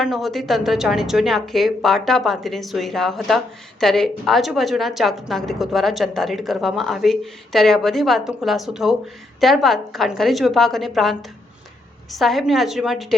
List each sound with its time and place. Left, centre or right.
0.0 s a woman's voice: centre